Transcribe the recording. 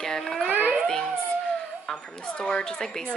Get a couple of things from the store, just like basic.